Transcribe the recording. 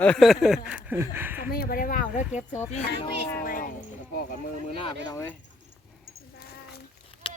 เขาไม่ได้ว่าเด้อเก็บศพ พี่น้อง พ่อกันมือหน้าพี่น้องเอ้ย